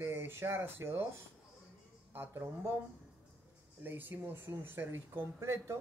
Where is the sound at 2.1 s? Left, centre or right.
Right.